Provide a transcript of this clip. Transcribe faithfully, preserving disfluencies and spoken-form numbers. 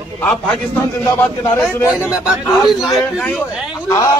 आप पाकिस्तान जिंदाबाद के नारे सुने, आप सुने, आप।